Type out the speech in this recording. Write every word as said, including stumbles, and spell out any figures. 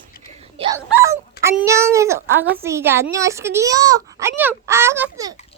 양랑 안녕 해서 아가스 이제 안녕하시거든요. 안녕 아가스.